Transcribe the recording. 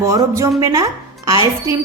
বরফ জমবে না, আইসক্রিম।